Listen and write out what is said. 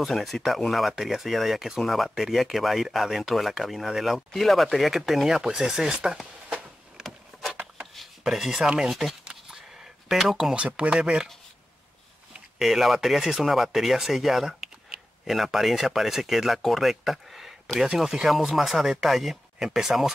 Se necesita una batería sellada, ya que es una batería que va a ir adentro de la cabina del auto. Y la batería que tenía pues es esta, precisamente, pero como se puede ver, la batería sí es una batería sellada. En apariencia parece que es la correcta, pero ya si nos fijamos más a detalle, empezamos